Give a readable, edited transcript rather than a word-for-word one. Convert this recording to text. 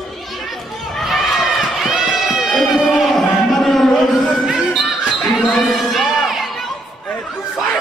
Im Tor Manuel Wolf.